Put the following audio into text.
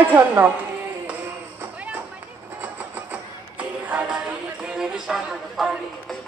জন্য।